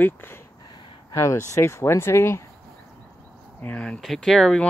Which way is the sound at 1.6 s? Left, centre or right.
Left.